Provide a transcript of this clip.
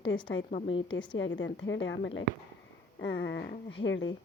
Taste ಆಯ್ತು mummy, ಟೇಸ್ಟಿಯಾಗಿದೆ ಅಂತ ಹೇಳಿ ಆಮೇಲೆ ಹೇಳಿ.